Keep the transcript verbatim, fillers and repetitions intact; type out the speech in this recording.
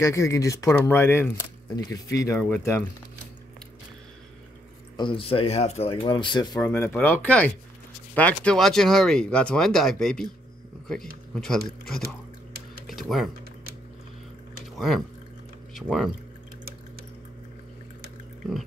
I can just put them right in, and you can feed her with them. Doesn't say you have to like let them sit for a minute, but okay. Back to watching hurry. Got some endive, baby. Quick, I'm gonna try the try the get the worm. Get the worm. It's a worm. Hmm.